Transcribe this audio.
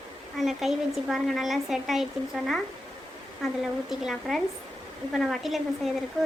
அதில் கை வச்சு பாருங்கள், நல்லா செட் ஆகிடுச்சின்னு சொன்னால் அதில் ஊற்றிக்கலாம் ஃப்ரெண்ட்ஸ். இப்போ நான் வட்டிலப்பம் செய்வதற்கு.